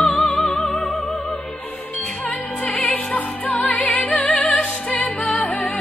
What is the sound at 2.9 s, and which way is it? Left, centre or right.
Music, left.